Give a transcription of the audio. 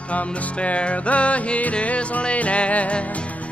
Come to stare, the heat is leaning.